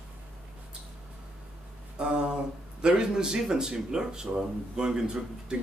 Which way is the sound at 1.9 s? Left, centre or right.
Centre.